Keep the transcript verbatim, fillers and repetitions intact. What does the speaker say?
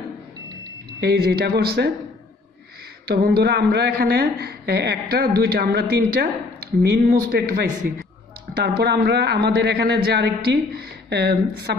এই যেটা করছে। তো বন্ধুরা, আমরা এখানে একটা, দুইটা, আমরা তিনটা মিন মোসফেট পাইছি। তারপর আমরা আমাদের এখানে যে আরেকটি।